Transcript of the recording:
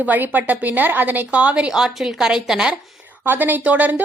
வழிபட்ட பின்னர் அதனை காவிரி ஆற்றில் கரைத்தனர். அதனைத் தொடர்ந்து